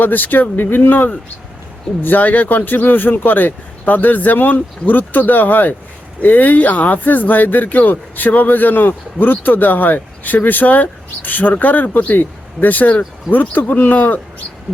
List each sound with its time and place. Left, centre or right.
0.0 s speech: left